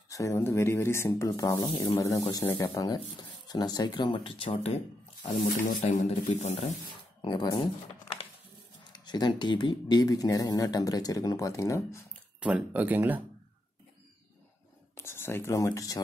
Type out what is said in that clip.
So இது வந்து very very simple problem. இது மாதிரி தான் கொஸ்டினில் கேட்பாங்க. ஸோ நான் சைக்ரோமெட்ரிக் சார்ட்டு அது மட்டும் இன்னொரு டைம் வந்து ரிப்பீட் பண்ணுறேன். இங்கே பாருங்கள். ஸோ இதான் டிபி. டிபிக்கு நேராக என்ன டெம்பரேச்சர் இருக்குன்னு பார்த்தீங்கன்னா 12. ஓகேங்களா? So psychrometric.